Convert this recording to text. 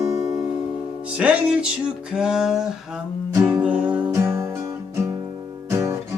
생일 축하합니다.